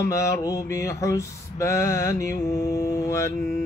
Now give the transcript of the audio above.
بحسبان.